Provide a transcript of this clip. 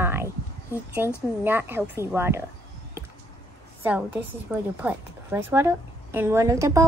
He's drinking not healthy water. So this is where you put fresh water in one of the bowls.